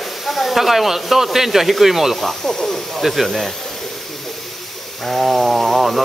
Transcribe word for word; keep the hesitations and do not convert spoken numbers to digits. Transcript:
高いモードと店長は低いモードか。ですよね。ああ、な。